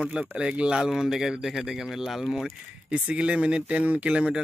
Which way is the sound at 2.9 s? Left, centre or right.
Right.